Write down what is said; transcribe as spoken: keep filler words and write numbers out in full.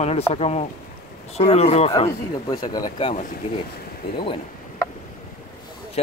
No le sacamos, solo lo rebajamos. A veces le puedes sacar la escama si querés, pero bueno.